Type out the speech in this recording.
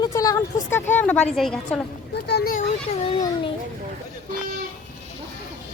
চলো এখন ফুচকা খেয়ে আমরা বাড়ি যাই গা, চলো। তাহলে।